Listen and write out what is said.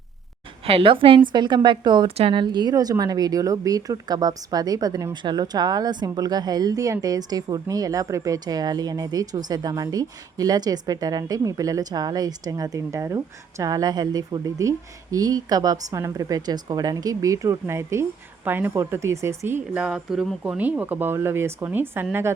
Hello friends, welcome back to our channel. ఈరోజు మన వీడియోలో బీట్రూట్ కబాబ్స్ 10 నిమిషాల్లో చాలా సింపుల్గా healthy and tasty ఫుడ్ని ఎలా ప్రిపేర్ చేయాలి అనేది చూసేద్దామండి. ఇలా చేసి పెట్టారంటే మీ పిల్లలు చాలా ఇష్టంగా తింటారు. చాలా హెల్దీ ఫుడ్ ఇది. ఈ కబాబ్స్ మనం ప్రిపేర్ చేసుకోవడానికి బీట్రూట్ని అయితే పైన పొట్టు తీసేసి ఇలా తురుముకొని ఒక బౌల్లో వేసుకొని సన్నగా